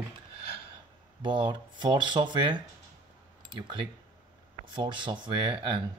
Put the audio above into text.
Bought Forge software, you click Forge software and